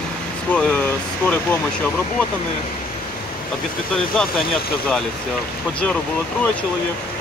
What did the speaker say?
Скорой помощью обработаны. От госпитализации они отказались. В Паджеро было трое человек.